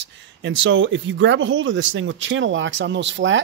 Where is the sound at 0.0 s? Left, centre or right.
Right.